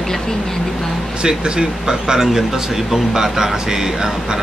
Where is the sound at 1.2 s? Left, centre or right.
Right.